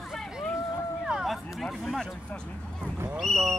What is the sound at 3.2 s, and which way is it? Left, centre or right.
Speech, centre.